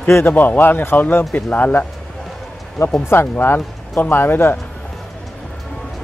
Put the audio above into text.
คือจะบอกว่าเนี่ยเขาเริ่มปิดร้านแล้ว แล้วผมสั่งร้านต้นไม้ไว้ด้วย